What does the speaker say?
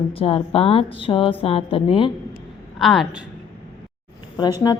4, 5, 6, 7 અને 8. પ્રશ્ન.